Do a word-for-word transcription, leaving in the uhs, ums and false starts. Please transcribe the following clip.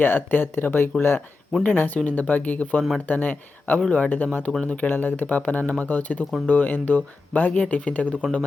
ಅತ್ತೆ ಹತ್ತಿರ ಬೈಗುಳ. ಗುಂಡಣ್ಣ ಹಸಿವಿನಿಂದ ಭಾಗ್ಯಗೆ ಫೋನ್ ಮಾಡ್ತಾನೆ. ಅವಳು ಆಡಿದ ಮಾತುಗಳನ್ನು ಕೇಳಲಾಗದೆ ಪಾಪ ನನ್ನ ಮಗ ಹಸಿದುಕೊಂಡು ಎಂದು ಭಾಗ್ಯ ಟಿಫಿನ್ ತೆಗೆದುಕೊಂಡು.